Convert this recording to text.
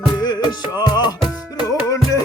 স্মরণে।